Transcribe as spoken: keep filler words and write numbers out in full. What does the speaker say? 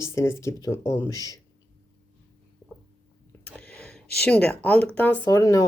Gibi olmuş. Şimdi aldıktan sonra ne